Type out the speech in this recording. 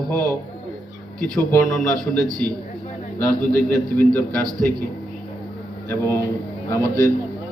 কিছু বর্ণনা শুনেছি রাজনৈতিক নেতৃবৃন্দের কাছ থেকে এবং আমাদের।